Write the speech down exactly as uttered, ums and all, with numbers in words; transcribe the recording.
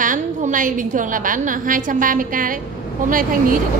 Bán hôm nay bình thường là bán là hai trăm ba mươi k đấy. Hôm nay thanh lý cho các